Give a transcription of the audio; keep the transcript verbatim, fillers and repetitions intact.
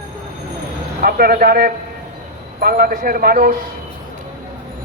আপনারা জানেন, বাংলাদেশের মানুষ।